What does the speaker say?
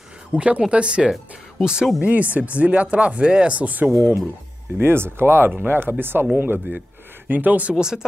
O que acontece é, o seu bíceps, ele atravessa o seu ombro, beleza? Claro, né? A cabeça longa dele. Então, se você